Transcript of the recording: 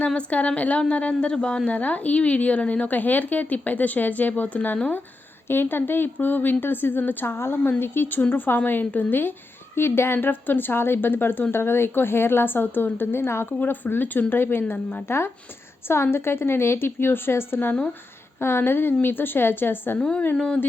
నమస్కారం. ఎలా ఉన్నారు అందరూ? బాగున్నారా? ఈ వీడియోలో నేను ఒక hair care tip అయితే షేర్ చేయబోతున్నాను. ఏంటంటే ఇప్పుడు వింటర్ సీజన్లో చాలామందికి చుండ్రు ఫామ్ అయి ఉంటుంది. ఈ డాండ్రఫ్తో చాలా ఇబ్బంది పడుతూ ఉంటారు కదా, ఎక్కువ హెయిర్ లాస్ అవుతూ ఉంటుంది. నాకు కూడా ఫుల్ చుండ్రు అయిపోయింది అనమాట. సో అందుకైతే నేను ఏ టిప్ యూస్ చేస్తున్నాను అనేది నేను మీతో షేర్ చేస్తాను. నేను.